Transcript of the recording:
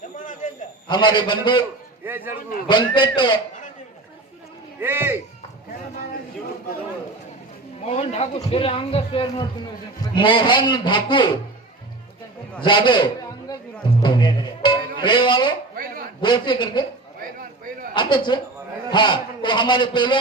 हमारे बंधु बंकट मोहन ढाकू जाधव, रेवाळो गोरसे करके आताच। हा, वो हमारे पहलवान।